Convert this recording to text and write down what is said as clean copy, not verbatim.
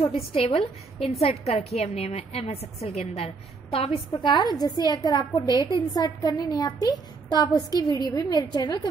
छोटी सी table insert कर रखी है हमने MS Excel के अंदर। तो आप इस प्रकार, जैसे अगर आपको डेट इंसर्ट करनी नहीं आती तो आप उसकी वीडियो भी मेरे चैनल।